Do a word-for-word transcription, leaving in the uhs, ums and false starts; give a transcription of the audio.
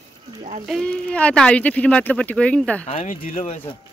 ए, अन्त हामी चाहिँ फेरि माथिल्लोपट्टि गयो नि त। हामी ढिलो भएछ।